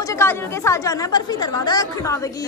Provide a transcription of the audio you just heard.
मुझे काजल के साथ जाना है, बर्फी दरवाजा खिलावेगी।